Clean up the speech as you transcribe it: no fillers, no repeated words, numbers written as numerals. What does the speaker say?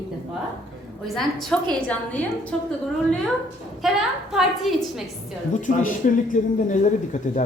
İlk defa. O yüzden çok heyecanlıyım, çok da gururluyum. Hemen partiye yetişmek istiyorum. Bu tür işbirliklerinde nelere dikkat eder?